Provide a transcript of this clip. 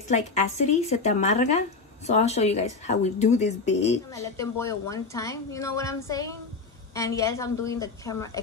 It's like acidy, se te amarga. So I'll show you guys how we do this bit. I let them boil one time, you know what I'm saying? And yes, I'm doing the camera.